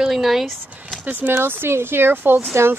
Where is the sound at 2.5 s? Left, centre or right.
Right.